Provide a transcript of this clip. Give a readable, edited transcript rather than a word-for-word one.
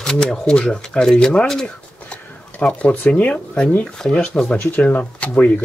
не хуже оригинальных, а по цене они, конечно, значительно выигрывают.